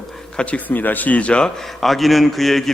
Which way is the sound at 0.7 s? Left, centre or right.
Left.